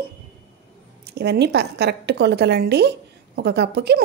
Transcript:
ఇవన్నీ కరెక్ట్ కొలతలండి. ఒక కప్పుకి.